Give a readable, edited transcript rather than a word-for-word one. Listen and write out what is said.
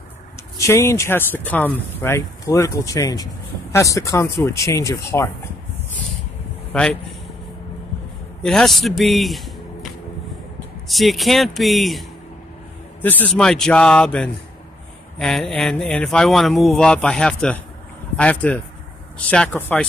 Change has to come, right? Political change has to come through a change of heart, right? It has to be, see, it can't be, this is my job, and if I want to move up, I have to sacrifice.